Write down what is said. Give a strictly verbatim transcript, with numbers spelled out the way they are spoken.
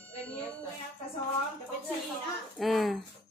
เอ้ยนิ้วกระซองจะเป็นสี่เนาะ อืม